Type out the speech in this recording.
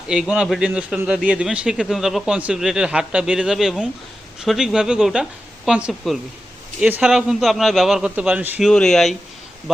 এই গোনাভেট ইনজেকশনটা দিয়ে দেবেন, সেক্ষেত্রে কিন্তু আপনার কনসেপ্ট রেটের হারটা বেড়ে যাবে এবং সঠিকভাবে গরুটা কনসেপ্ট করবে। এছাড়াও কিন্তু আপনারা ব্যবহার করতে পারেন শিওর এআই।